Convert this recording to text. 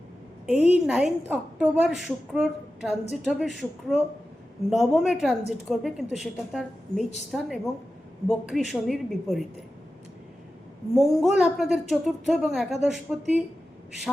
এই 9th October শুক্রর transit হবে, শুক্র নবমে ট্রানজিট করবে, কিন্তু সেটা তার নিচ স্থান এবং বক্রী শনির বিপরীতে। মঙ্গল আপনাদের চতুর্থ এবং একাদশপতি।